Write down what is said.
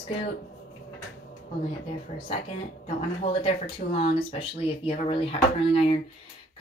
Scoot. Holding it there for a second. Don't want to hold it there for too long, especially if you have a really hot curling iron.